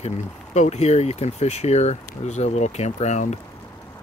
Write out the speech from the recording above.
You can boat here, you can fish here. There's a little campground.